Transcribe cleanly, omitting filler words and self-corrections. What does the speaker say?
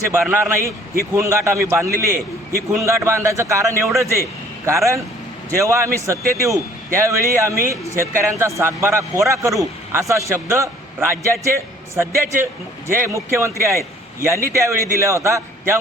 भरणार नाही. ही खूनगाठ आम्ही बांधलेली आहे. ही खूनगाठ बांधायचं कारण एवढंच आहे, कारण जेव्हा आम्ही सत्तेत येऊ त्यावेळी आम्ही शेतकऱ्यांचा सातबारा कोरा करू असा शब्द राज्याचे सध्याचे जे मुख्यमंत्री आहेत यांनी त्यावेळी दिला होता. त्या.